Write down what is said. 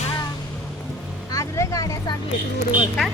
आज लय गाड्या चालू आहेत रोडवर काय.